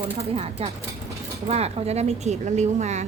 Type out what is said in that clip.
นเข้าไปหาจักรเพราะว่าเขาจะได้ไม่ถีบแล้วลิ้วมา